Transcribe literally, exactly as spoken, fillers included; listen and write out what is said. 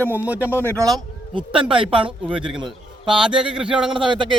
മുന്നൂറ്റമ്പത് മീറ്ററോളം പുത്തൻ പൈപ്പാണ് ഉപയോഗിച്ചിരിക്കുന്നത്. അപ്പോൾ ആദ്യമൊക്കെ കൃഷി തുടങ്ങുന്ന സമയത്തൊക്കെ.